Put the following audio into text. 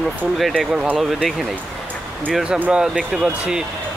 আমরা ফুল গাড়িটা একবার ভালোভাবে দেখে নেই। ভিউয়ার্স, আমরা দেখতে পাচ্ছি।